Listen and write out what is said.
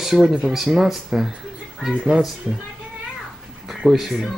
Сегодня-то 18-е, 19-е. Какое сегодня?